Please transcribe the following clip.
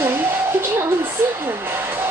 You can't unsee him.